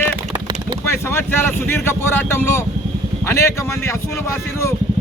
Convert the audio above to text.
30 సంవత్సరాల సుదీర్ఘ పోరాటంలో అనేక మంది అసూలు వాసిరు.